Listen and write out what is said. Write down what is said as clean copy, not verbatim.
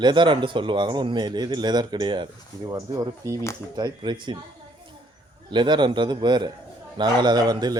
Leather என்று சொல்லுவாங்க. உண்மையிலேயே இது லெதர் கிடையாது. இது வந்து ஒரு PVC type rexine. லெதர்ன்றது வேறு. நாங்கள் அதை வந்து